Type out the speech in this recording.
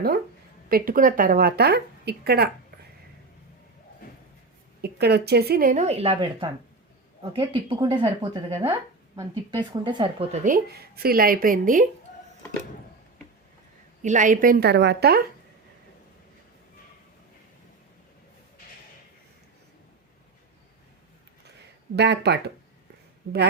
పెట్టుకున్న తర్వాత ఇక్కడ వచ్చేసి నేను ఇలా పెడతాను. ఓకే, తిప్పుకుంటే సరిపోతుంది కదా, మనం తిప్పేసుకుంటే సరిపోతుంది. సో ఇలా అయిపోయింది. ఇలా అయిపోయిన తర్వాత బ్యాక్ పార్ట్.